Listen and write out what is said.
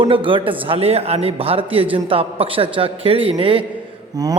गट झाले आणि भारतीय जनता पक्षाच्या खेळीने.